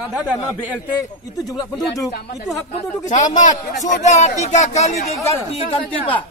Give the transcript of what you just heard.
Ada dana BLT itu jumlah penduduk, itu hak penduduk itu. Camat sudah 3 kali diganti-ganti, Pak.